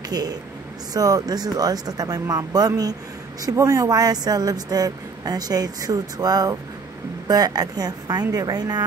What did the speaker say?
Okay, so this is all the stuff that my mom bought me. She bought me a YSL lipstick in shade 212, but I can't find it right now.